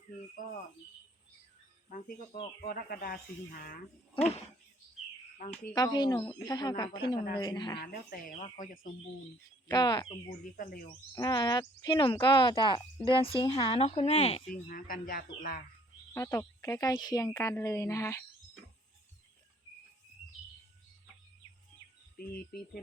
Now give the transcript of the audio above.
ทีก็ บางทีก็กรกฎาสิงหา โอ้ บางที ก็พี่หนุ่ม มิ เท่าๆกับพี่หนุ่มเลยนะคะ สิงหาแล้วแต่ว่าเขาจะสมบูรณ์ ก็ สมบูรณ์ดีก็เร็ว แล้วพี่หนุ่มก็จะเดือนสิงหาเนาะคุณแม่ สิงหากันยาตุลา ก็ตกใกล้ๆเคียงกันเลยนะคะ ปีที่